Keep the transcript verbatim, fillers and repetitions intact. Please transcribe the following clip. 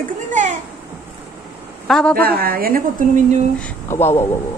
വാ വാ വാ. എന്നെ കൊത്തുന്നു മിന്നു. വാ വാ വാ.